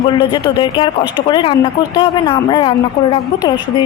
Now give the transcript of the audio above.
বললো যে তোদেরকে আর কষ্ট করে রান্না করতে হবে না, আমরা রান্না করে রাখবো, তোরা শুধু।